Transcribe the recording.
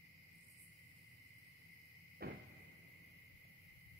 (no speech)